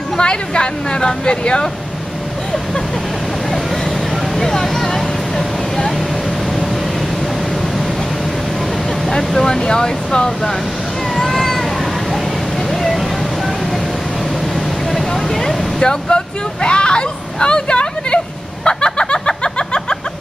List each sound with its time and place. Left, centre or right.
0.2 s speech: left
4.4 s vehicle: centre
9.5 s speech: left
11.1 s cat: centre
14.9 s a sound: centre
15.8 s speech: left
16.6 s a sound: left